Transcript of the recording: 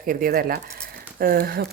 കരുതിയതല്ല.